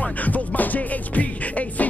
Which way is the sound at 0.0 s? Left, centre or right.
Left.